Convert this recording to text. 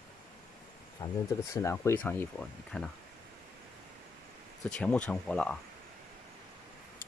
反正这个赤楠非常易活，你看到，这全部存活了啊。